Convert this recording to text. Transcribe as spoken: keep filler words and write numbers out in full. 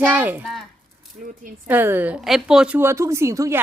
ใช่ นะ ลูทิน เออ ไอโปรชัวร์ทุกสิ่งทุกอย่าง